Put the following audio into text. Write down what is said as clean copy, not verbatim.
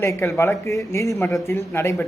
வழக்கு நீதிமன்றத்தில் நடைபெற்றது.